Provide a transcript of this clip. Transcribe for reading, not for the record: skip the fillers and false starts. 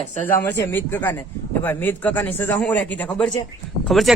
સજા મળશે મિત કાકાને. એ ભાઈ, મિત કાકાની સજા શું રાખી છે ખબર છે? ખબર છે?